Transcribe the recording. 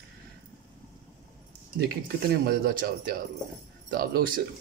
देखिए कितने मज़ेदार चावल तैयार हुए हैं। तो आप लोग सिर्फ।